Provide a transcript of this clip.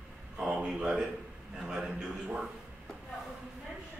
Call Lee Levitt and let him do his work. Now, when you mention